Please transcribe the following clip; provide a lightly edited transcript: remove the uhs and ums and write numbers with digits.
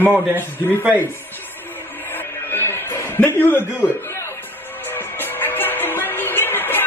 Come on, dancers, give me face. Nigga, you look good.